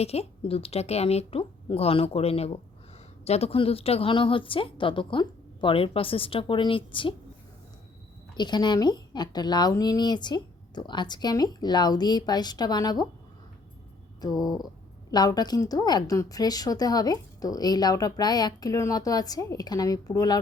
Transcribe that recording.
রেখে দুধটাকে আমি একটু ঘন করে নেব। যতক্ষণ দুধটা ঘন হচ্ছে ততক্ষণ পরের প্রসেসটা করে নিচ্ছি। এখানে আমি একটা লাউ নিয়ে নিয়েছি। তো আজকে আমি লাউ দিয়েই পায়েসটা বানাবো। তো লাউটা কিন্তু একদম ফ্রেশ হতে হবে। তো এই লাউটা প্রায় 1 কিলোর মতো আছে। এখানে আমি পুরো লাউ।